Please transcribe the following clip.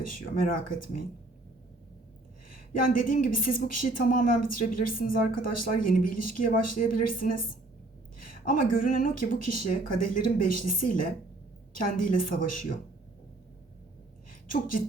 Yaşıyor, merak etmeyin. Yani dediğim gibi siz bu kişiyi tamamen bitirebilirsiniz arkadaşlar. Yeni bir ilişkiye başlayabilirsiniz. Ama görünen o ki bu kişi kadehlerin beşlisiyle kendiyle savaşıyor. Çok ciddi.